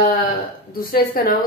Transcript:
दूसरा इसका नाम।